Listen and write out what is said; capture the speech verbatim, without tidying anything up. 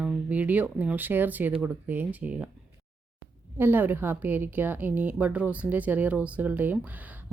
Video നിങ്ങൾ share ചെയ്ത് കൊടുക്കുകയും ചെയ്യുക. എല്ലാവരും ഹാപ്പി ആയിരിക്കുക. ഇനി ബഡ് റോസിന്റെ ചെറിയ റോസുകളുടെയും.